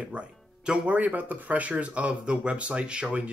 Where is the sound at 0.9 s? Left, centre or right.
Right.